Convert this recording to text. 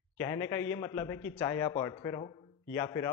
कहने का ये मतलब है कि चाहे आप अर्थ पे रहो या फिर आप